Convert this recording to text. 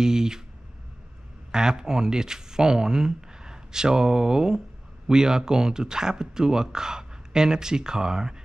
App on this phone. So we are going to tap to a NFC card.